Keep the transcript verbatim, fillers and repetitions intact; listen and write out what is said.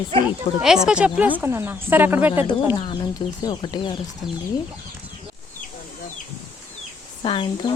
ఇప్పుడు వేసుకో, చెప్పులు వేసుకున్నా. సరే, అక్కడ పెట్టద్దు. నాన్నని చూసి ఒకటే అరుస్తుంది. సాయంత్రం.